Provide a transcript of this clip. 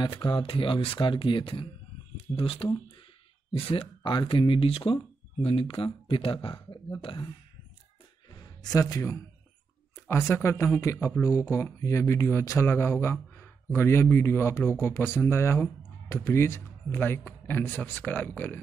Math का आविष्कार किए थे। दोस्तों, इसे आर्किमिडीज को गणित का पिता कहा जाता है। साथियों, आशा करता हूं कि आप लोगों को यह वीडियो अच्छा लगा होगा। अगर यह वीडियो आप लोगों को पसंद आया हो तो please like and subscribe करें।